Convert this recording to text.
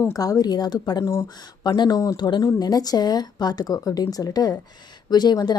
காவேரி ஏதாவது படணும் பண்ணணும் தொடணும்னு நினச்ச பார்த்துக்கோ அப்படின்னு சொல்லிட்டு விஜய் வந்து.